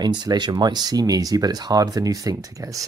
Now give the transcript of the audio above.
Installation might seem easy, but it's harder than you think to get